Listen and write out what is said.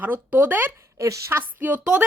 ভারত তোদের, এর শাস্তিও তোদের।